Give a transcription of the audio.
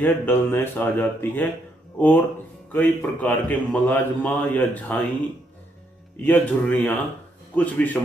है, डलनेस आ जाती है और कई प्रकार के मलाजमा या झाई या झुर्रियां कुछ भी।